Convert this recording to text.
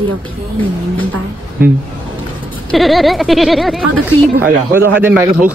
要便宜，你明白？嗯。好的，可以不？哎呀，回头还得买个头。